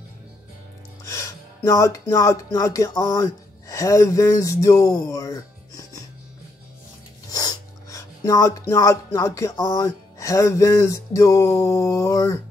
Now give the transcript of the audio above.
Knock, knock, knocking on heaven's door. Knock, knock, knocking on heaven's door.